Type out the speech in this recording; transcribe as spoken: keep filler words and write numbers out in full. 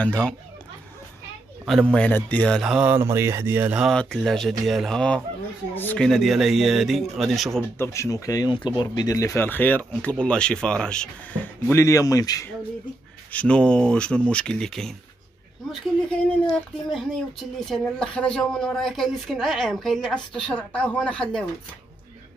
عندها المعينات ديالها، المريح ديالها، الثلاجة ديالها، السكينة ديالها هي هادي. غادي نشوفوا بالضبط شنو كاين ونطلبوا ربي يدير لي فيها الخير ونطلبوا الله شي فرج. قولي لي ميمتي شنو شنو المشكل اللي كاين؟ المشكل اللي كاين أنا قديمة هنايا وتليت أنا الأخرى جاو من ورايا، كاين اللي سكن عام، كاين اللي على ست أشهر عطاوه وأنا خلاوني.